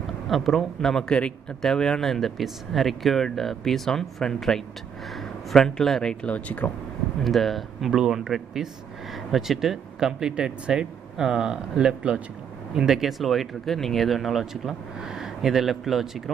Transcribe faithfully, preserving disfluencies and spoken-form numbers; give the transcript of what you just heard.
அப்புறம் நமக்கு ரிக் தேவையான இந்த piece required piece on front right, ஃப்ரண்ட்டில் ரைட்டில் வச்சுக்கிறோம். இந்த blue and red piece வச்சுட்டு கம்ப்ளீட்டட் சைட் லெஃப்டில் வச்சுக்கலாம். இந்த கேஸில் ஒயிட் இருக்குது, நீங்கள் எது வேணாலும் வச்சுக்கலாம். இதை லெஃப்டில் வச்சுக்கிறோம்.